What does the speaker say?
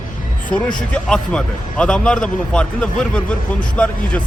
Sorun şu ki akmadı. Adamlar da bunun farkında, vır vır vır konuştular, iyice.